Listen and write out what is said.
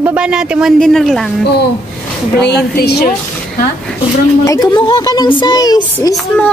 Baba natin, 1 dinar lang. Oh, plain t-shirt. Ha? Sobrang Ay, kumuha ka ng size. Ismo.